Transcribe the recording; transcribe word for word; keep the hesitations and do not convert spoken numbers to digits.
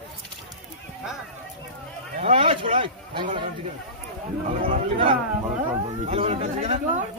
ভালো।